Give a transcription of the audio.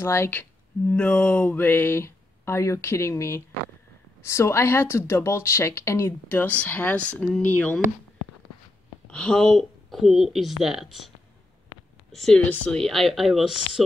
Like, no way. Are you kidding me? So I had to double check, and it does has neon. How cool is that? Seriously, I was so